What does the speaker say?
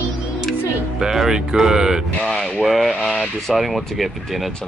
Three. Very good. All right, we're deciding what to get for dinner tonight.